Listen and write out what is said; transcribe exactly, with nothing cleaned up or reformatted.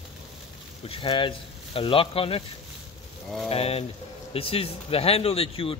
which has a lock on it. Oh. And this is the handle that you would